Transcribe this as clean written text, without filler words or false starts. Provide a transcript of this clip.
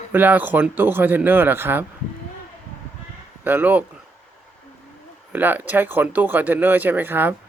เวลาขนตู้คอนเทนเนอร์เหรอครับ เหรอลูก เวลาใช้ขนตู้คอนเทนเนอร์ใช่ไหมครับ